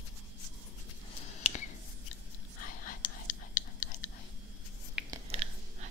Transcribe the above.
Hi, hi, hi, hi, hi, hi, hi.